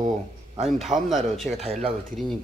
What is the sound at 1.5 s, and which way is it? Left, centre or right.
Speech, right.